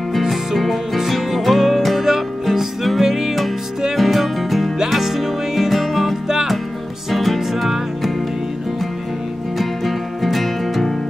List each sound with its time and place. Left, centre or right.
0.6 s music: centre
3.9 s music: centre
9.6 s music: centre